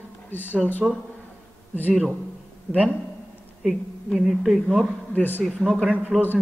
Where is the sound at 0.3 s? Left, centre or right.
Left.